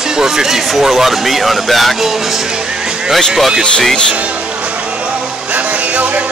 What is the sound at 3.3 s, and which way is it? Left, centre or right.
Speech, centre.